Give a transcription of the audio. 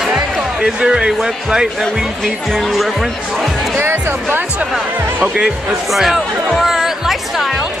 Is there a website that we need to reference? There's a bunch of them. Okay, let's try it. For lifestyle,